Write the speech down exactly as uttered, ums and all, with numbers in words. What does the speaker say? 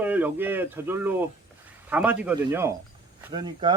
여기에 저절로 담아지거든요. 그러니까.